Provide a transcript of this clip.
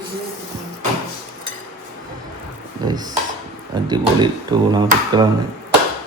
Guys, അടിപൊളി tuna പിക്കിളാണ്.